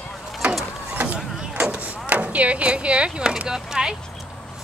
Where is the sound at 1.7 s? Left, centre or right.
Right; by 3.9 s centre.